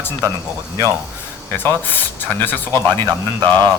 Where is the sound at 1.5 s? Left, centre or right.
Left.